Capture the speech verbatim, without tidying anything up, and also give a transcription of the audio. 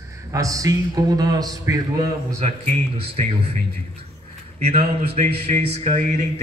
assim como nós perdoamos a quem nos tem ofendido. E não nos deixeis cair em